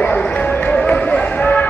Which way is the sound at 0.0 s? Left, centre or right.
Left.